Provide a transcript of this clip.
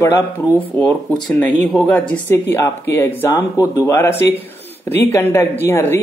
बड़ा प्रूफ और कुछ नहीं होगा जिससे कि आपके एग्जाम को दोबारा से रिकंडक्ट, जी हाँ, री